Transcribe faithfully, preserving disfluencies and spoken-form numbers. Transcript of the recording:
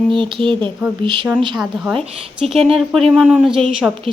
নিয়ে খেয়ে দেখো, ভীষণ স্বাদ হয়। চিকেনের পরিমাণ অনুযায়ী সব কিছু।